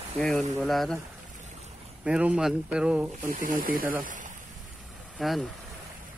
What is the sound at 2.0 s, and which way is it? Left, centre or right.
Speech, centre.